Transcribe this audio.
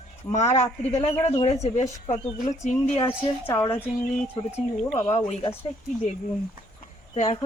মা রাত্রিবেলা করে ধরেছে, বেশ কতগুলো চিংড়ি আছে, চাওড়া চিংড়ি, ছোট চিংড়ি। ও বাবা, ওই গাছটা কি বেগুন। তো এখন।